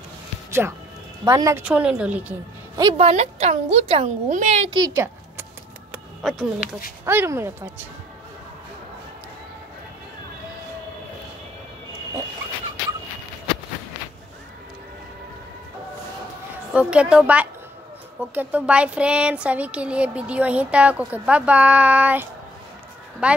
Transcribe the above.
जाओ बनक छोड़ने दो, लेकिन अरे बनक टंगू टंगू में कीटा और तुम्हारे पास, और मेरे पास। ओके तो बाय फ्रेंड्स, सभी के लिए वीडियो यहीं तक। Okay bye bye. Bye.